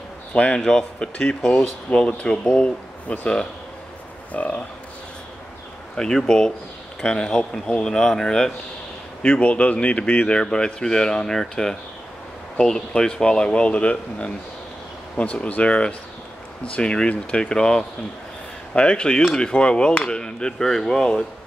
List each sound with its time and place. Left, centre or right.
0.3 s speech: left
0.7 s speech: centre
5.9 s speech: centre
9.2 s speech: left
15.4 s speech: left